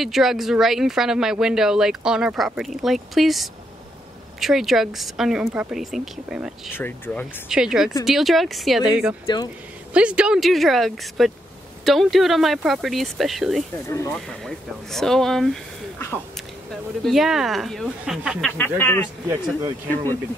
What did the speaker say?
Drugs right in front of my window, like on our property. Like, please trade drugs on your own property. Thank you very much. Trade drugs? Trade drugs. Deal drugs? Yeah, there you go. Don't. Please don't do drugs, but don't do it on my property especially. Yeah, don't knock my wife down, dog. So, Ow. That would have been yeah. A good video. There goes, yeah, except the camera would have been